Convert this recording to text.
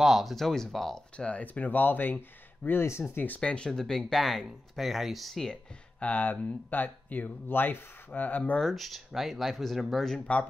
Evolves. It's always evolved. It's been evolving really since the expansion of the Big Bang, depending on how you see it. But life emerged, right? Life was an emergent property.